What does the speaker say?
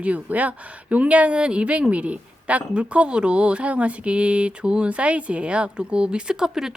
W고요. 용량은 200ml, 딱 물컵으로 사용하시기 좋은 사이즈예요. 그리고 믹스커피를